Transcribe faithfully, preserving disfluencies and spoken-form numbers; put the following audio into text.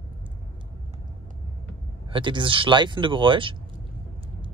Hört ihr dieses schleifende Geräusch?